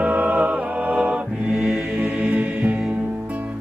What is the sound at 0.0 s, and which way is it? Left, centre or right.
Music, right.